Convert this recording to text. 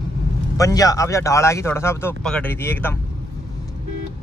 पंजा अब जब ढाल आ गई थोड़ा सा, अब तो पकड़ रही थी एकदम।